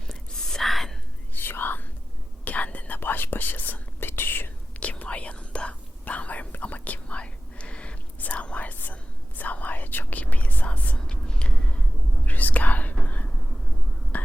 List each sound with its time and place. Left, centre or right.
0.1 s whispering: centre
1.3 s whispering: left
2.4 s whispering: left
4.8 s whispering: left
10.9 s whispering: centre
12.2 s whispering: left